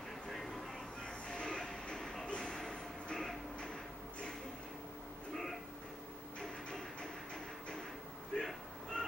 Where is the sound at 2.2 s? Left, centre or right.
Left.